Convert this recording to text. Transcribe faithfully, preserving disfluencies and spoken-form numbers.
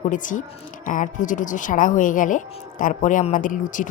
করেছি। আর পুজো টুজো সারা হয়ে গেলে তারপরে আমাদের লুচি।